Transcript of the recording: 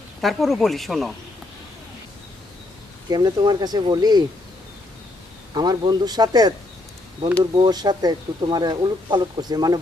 তারপরও বলি শোনো, কেমনে তোমার কাছে বলি, আমার বন্ধুর সাথে, বন্ধুর বউয়ের সাথে একটু তোমার উলট পালট করছি, মানে।